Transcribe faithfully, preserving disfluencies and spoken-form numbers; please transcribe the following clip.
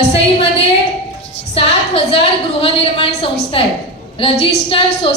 वसईमध्ये सात हजार गृहनिर्माण संस्था आहेत, रजिस्टर.